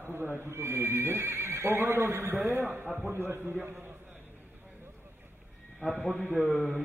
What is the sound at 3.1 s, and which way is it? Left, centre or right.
Speech, right.